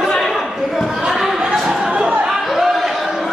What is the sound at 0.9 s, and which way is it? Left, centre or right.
Chatter, centre.